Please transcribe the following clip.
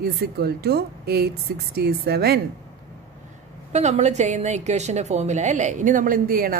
Is equal to 867. ഇപ്പം നമ്മൾ ചെയ്യുന്ന ഇക്വേഷന്റെ ഫോമില അല്ലേ? ഇനി നമ്മൾ എന്ത് ചെയ്യണം?